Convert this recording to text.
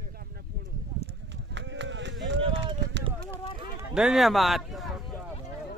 धन्यवाद।